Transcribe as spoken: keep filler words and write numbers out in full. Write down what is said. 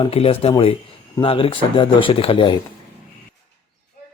केली असल्यामुळे नागरिक सध्या दहशतीखाली आहेत.